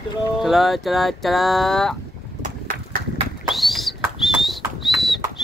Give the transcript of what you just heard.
चलो चलो चलो।